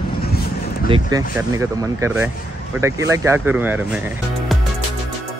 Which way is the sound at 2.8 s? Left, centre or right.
Centre.